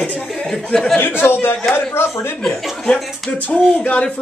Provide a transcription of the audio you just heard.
You told that guy to drop her, didn't you? Yep, the tool got it for.